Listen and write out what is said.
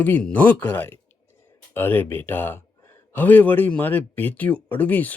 ન કરાય. અરે બેટા, હવે વળી મારે ભેતિયું અડવી.